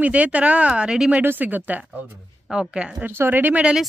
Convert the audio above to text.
ಇದೇ ಥರ ರೆಡಿಮೇಡು ಸಿಗುತ್ತೆ. ಹೌದು. Okay, so ರೆಡಿಮೇಡಲ್ಲಿ.